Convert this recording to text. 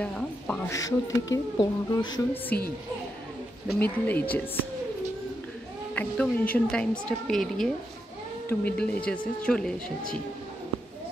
500 থেকে 1500 CE, the middle ages, একদম ancient টাইমসটা পেরিয়ে টু মিডল এজেসে চলে এসেছি।